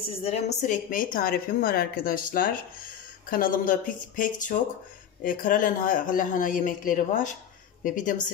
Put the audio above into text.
Sizlere mısır ekmeği tarifim var arkadaşlar. Kanalımda pek çok kara lahana yemekleri var. Ve bir de mısır